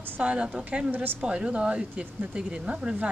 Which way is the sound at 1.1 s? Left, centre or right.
Centre.